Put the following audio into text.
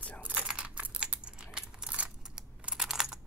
这样子。